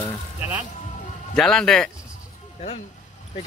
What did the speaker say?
Jalan. Jalan, Dek. Jalan.